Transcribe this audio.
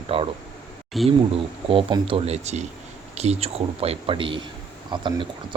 ఉంటాడు. భీముడు కోపంతో లేచి కీచకుడిపై పడి అతన్ని కొడతాడు.